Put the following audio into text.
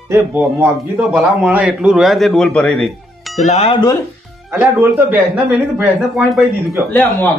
તે મોગજી તો ભલા માણા એટલું રોયા તે ડોલ ભરાઈ રહી. તે લાયો ડોલ? અલ્યા, ડોલ તો ભેંસને મેલી તો ભેંસને પાણી પી દીધું કયો. લે.